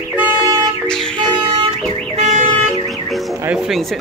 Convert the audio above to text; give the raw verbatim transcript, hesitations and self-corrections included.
I fling.